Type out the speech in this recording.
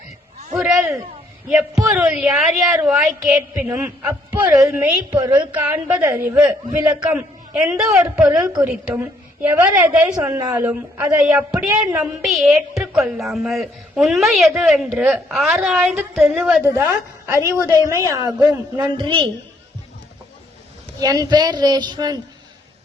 குறள்: எப்பொருள் யார் யார் வாய் கேட்பினும் அப்பொருள் மெய்ப்பொருள் காண்பதறிவு. விளக்கம்: எந்த ஒரு பொருள் குறித்தும் எவர் எதை சொன்னாலும் அதை அப்படியே நம்பி ஏற்றுக்கொள்ளாமல் உண்மை எதுவென்று ஆராய்ந்து தெளிவதுதான் அறிவுடைமை ஆகும். நன்றி. என் பேர் ரேஷ்வந்த்.